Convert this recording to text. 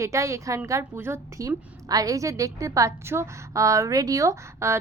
এটাই এখানকার পুজোর থিম। আর এই যে দেখতে পাচ্ছ রেডিও।